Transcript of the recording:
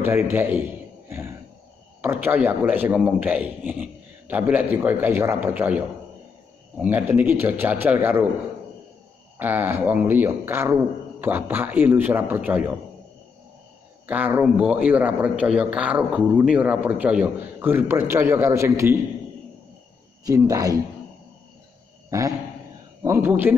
Dari dai. Percaya aku lek sing ngomong dai. Tapi lek dikoi ora percaya. Ngeten iki jajal karo wong liya, karo bapake lu ora percaya. Karo mboke ora percaya, karo gurune ora percaya. Gur percaya karo sing dicintai. Hah? Wong buktine.